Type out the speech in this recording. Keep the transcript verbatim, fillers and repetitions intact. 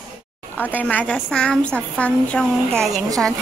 我哋買咗三十分鐘嘅影相。